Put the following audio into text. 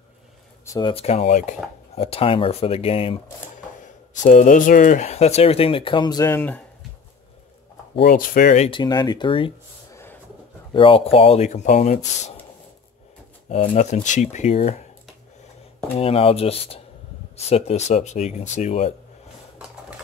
So that's kind of like a timer for the game. So that's everything that comes in World's Fair 1893. They're all quality components. Nothing cheap here. And I'll just set this up so you can see what